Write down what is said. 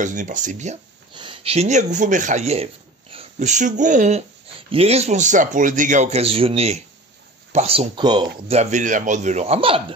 Occasionnés par ses biens. Sheni Agufo Mechayev. Le second, il est responsable pour les dégâts occasionnés par son corps, d'Avel la mode velo Amad.